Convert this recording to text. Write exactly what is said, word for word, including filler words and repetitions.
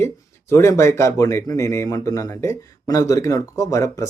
Sodium బైకార్బోనేట్ను నేను ఏమంటున్నానంటే మనకు దొరికిన ఒక వరప్రసాదం.